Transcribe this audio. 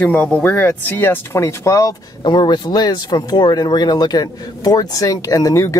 Mobile. We're here at CES 2012, and we're with Liz from Ford, and we're going to look at Ford Sync and the new